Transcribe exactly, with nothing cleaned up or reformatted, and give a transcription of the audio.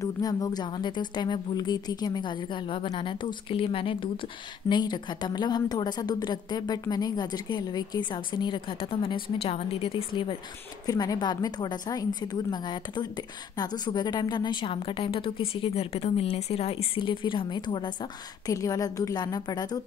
दूध में हम लोग जावन देते हैं। उस टाइम मैं भूल गई थी कि हमें गाजर का हलवा बनाना है, तो उसके लिए मैंने दूध नहीं रखा था। मतलब हम थोड़ा सा दूध रखते हैं, बट मैंने गाजर के हलवे के हिसाब से नहीं रखा था, तो मैंने उसमें जावन दे दिया था। इसलिए फिर मैंने बाद में थोड़ा सा इनसे दूध मंगाया था। तो ना तो सुबह का टाइम था ना शाम का टाइम था, तो किसी के घर पर तो मिलने से रहा, इसीलिए फिर हमें थोड़ा सा थैली वाला दूध लाना पड़ा। तो।